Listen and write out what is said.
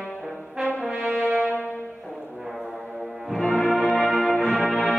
(no speech)